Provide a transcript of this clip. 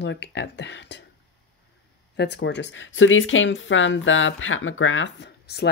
Look at that. That's gorgeous. So these came from the Pat McGrath.